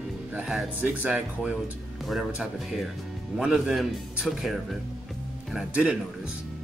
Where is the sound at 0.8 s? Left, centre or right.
Centre.